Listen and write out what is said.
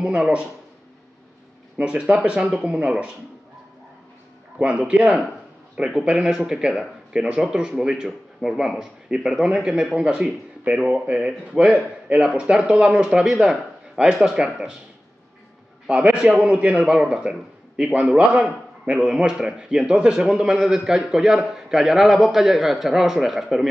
Una losa. Nos está pesando como una losa. Cuando quieran, recuperen eso que queda, que nosotros, lo dicho, nos vamos. Y perdonen que me ponga así, pero fue el apostar toda nuestra vida a estas cartas. A ver si alguno tiene el valor de hacerlo. Y cuando lo hagan, me lo demuestran. Y entonces Segundo Menéndez Collar callará la boca y agachará las orejas. Pero